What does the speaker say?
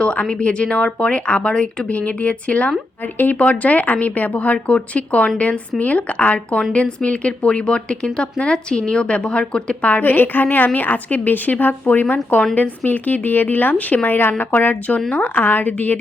তো আমি ভেজে নেওয়ার পরে আবারও একটু ভেঙে দিয়েছিলাম। আর এই পর্যায়ে আমি ব্যবহার করছি কনডেন্স মিল্ক। আর কনডেন্স মিল্কের পরিবর্তে কিন্তু আপনারা চিনিও ব্যবহার করতে পারবেন। এখানে আমি আজকে বেশিরভাগ পরিমাণ কনডেন্স মিল্কই দিয়ে দিলাম সেমাই রান্না করার জন্য। আর দিয়ে